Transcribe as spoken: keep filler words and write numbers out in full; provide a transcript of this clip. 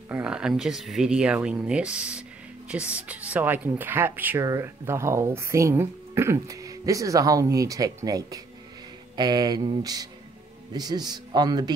All right, I'm just videoing this just so I can capture the whole thing. This is a whole new technique, and this is on the big